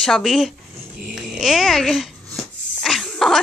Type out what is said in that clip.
Chubby. Yeah.